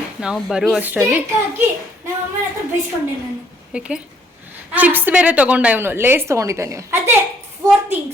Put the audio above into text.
ನಾವು ಬರುವಷ್ಟರಲ್ಲಿ. ಆಗಿ ನಮ್ಮ ಅಮ್ಮನ ಹತ್ರ ಬೈಸ್ಕೊಂಡೆ ನಾನು. ಏಕೆ? ಚಿಪ್ಸ್ ಬೇರೆ ತಗೊಂಡ ಇವನು, ಲೇಸ್ ತಗೊಂಡಿದ್ದ ನೀವು. ಅದೇ ಫೋರ್ ಥಿಂಗ್ಸ್.